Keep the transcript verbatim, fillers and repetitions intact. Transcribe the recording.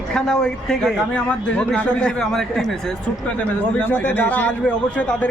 শিক্ষা নাও এর থেকে। আমি আমার দেশের নাগরিক হিসেবে আমার একটি মেসেজ, ছোট্ট একটা মেসেজ দিলাম। এখানে ভবিষ্যতে যারা এসে আসবে অবশ্যই তাদের।